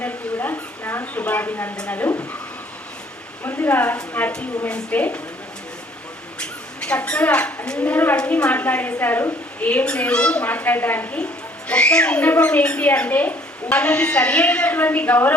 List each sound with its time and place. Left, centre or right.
0.0 s a sound: left
1.2 s speech: left
3.4 s speech: left
4.2 s a woman's voice: centre
6.4 s speech: centre
11.7 s speech: centre